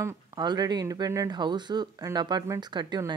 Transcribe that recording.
Already independent house and apartments కట్టి ఉన్నాయి.